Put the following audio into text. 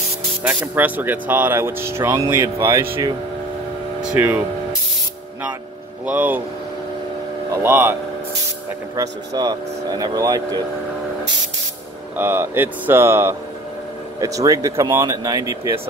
That compressor gets hot. I would strongly advise you to not blow a lot. That compressor sucks. I never liked it. It's rigged to come on at 90 psi.